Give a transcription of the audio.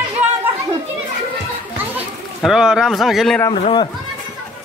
र राम्रोसँग खेल्ने, राम्रोसँग।